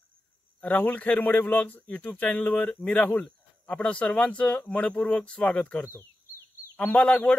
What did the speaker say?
Rahul Khairmode vlogs YouTube चॅनलवर मी राहुल आपणा सर्वांचं मनपूर्वक स्वागत करतो. आंबा लागवड.